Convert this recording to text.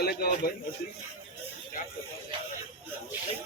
ભાઈ.